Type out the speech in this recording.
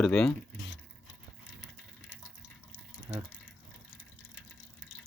வருது.